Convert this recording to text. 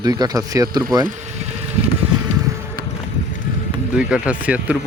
2 কাঠা 76 পয়েন্ট, 2 কাঠা 76।